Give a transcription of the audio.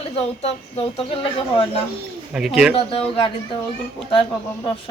যৌতুকের লেগে হয় না। নাকি কে? হোন্ডা দাও, গাড়ি দাও, ওইগুলো কোথায় পাবো আমরা?